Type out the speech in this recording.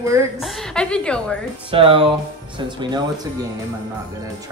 Works. I think it works. So, since we know it's a game, I'm not going to try.